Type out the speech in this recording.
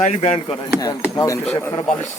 Side band করা, হ্যাঁ, band করা। বালিশ।